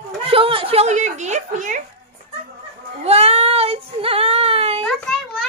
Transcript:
Show your gift here. Wow, it's nice. But I want.